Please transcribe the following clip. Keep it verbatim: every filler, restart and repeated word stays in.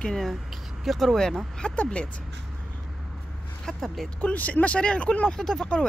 كي كي قروانه، حتى بلاد، حتى بلاد، كل شيء، المشاريع الكل محطوطة في قروانه.